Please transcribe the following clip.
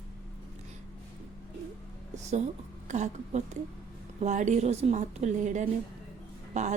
So కాకపోతే వాడు ఈరోజు మాతో లేడనే బాధ.